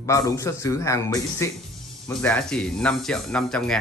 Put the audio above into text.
Bao đúng xuất xứ, hàng Mỹ xịn, mức giá chỉ 5.500.000.